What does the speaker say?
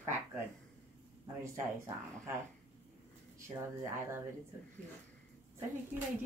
Crack good. Let me just tell you something, okay? She loves it. I love it. It's so cute. Such a cute idea.